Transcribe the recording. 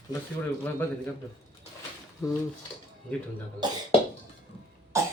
बस एवढं बस झाली का आपलं? नीट होऊन जातं.